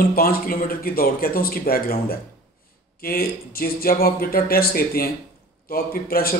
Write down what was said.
5 kilometre की दौड़ कहता हूँ, उसकी बैकग्राउंड है कि जब आप बेटा टेस्ट देते हैं तो आप पे प्रेशर।